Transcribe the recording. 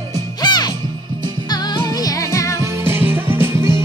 Hey! Oh yeah now.